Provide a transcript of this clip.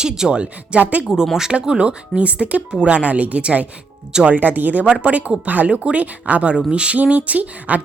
জল, যাতে গুঁড়ো মশলাগুলো নিচ থেকে পোড়া না লেগে যায়। জলটা দিয়ে দেওয়ার পরে খুব ভালো করে আবারও মিশিয়ে নিচ্ছি। আর